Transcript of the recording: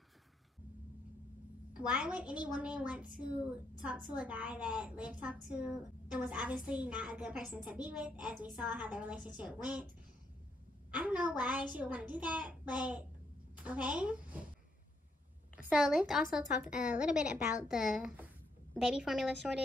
Why would any woman want to talk to a guy that Liv talked to and was obviously not a good person to be with, as we saw how the relationship went? I don't know why she would want to do that, but okay. So Liv also talked a little bit about the baby formula shortage.